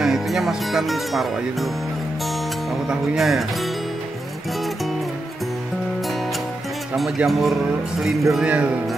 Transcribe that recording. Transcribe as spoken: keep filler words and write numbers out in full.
Nah, itunya masukkan separuh aja dulu. Tahu-tahunya ya. Sama jamur silindernya itu.